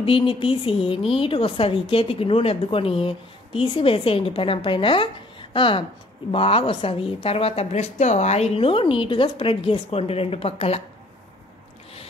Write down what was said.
దీన్ని తీసి నీట్గా వస్తుంది. చేతికి నూనె అద్దుకొని తీసి వేసేయండి పెనం పైన, బాగా వస్తుంది. తర్వాత బ్రష్తో ఆయిల్ను నీట్గా స్ప్రెడ్ చేసుకోండి రెండు పక్కల.